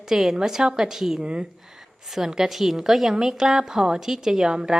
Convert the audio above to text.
เจนว่าชอบกฐิน ส่วนกฐินก็ยังไม่กล้าพอที่จะยอมรับ